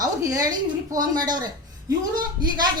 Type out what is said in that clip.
ಅವ್ರು ಹೇಳಿ ಇವ್ರಿಗೆ ಫೋನ್ ಮಾಡವ್ರೆ. ಇವರು ಈಗ.